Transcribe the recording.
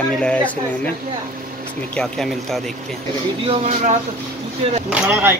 मिला है इसमें हमें, इसमें क्या क्या मिलता है देखते हैं। वीडियो बन रहा तो।